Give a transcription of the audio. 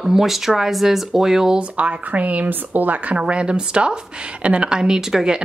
Moisturizers, oils, eye creams, all that kind of random stuff. And then I need to go get